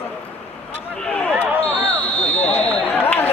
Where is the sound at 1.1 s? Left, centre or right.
Left.